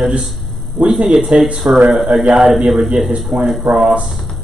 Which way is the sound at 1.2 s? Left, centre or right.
Right.